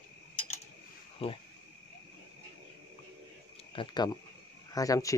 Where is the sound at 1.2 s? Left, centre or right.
Left.